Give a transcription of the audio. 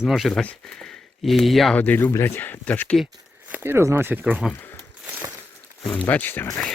Розмножилась. Її ягоди люблять пташки і розносять кругом. Вон, бачите, вона.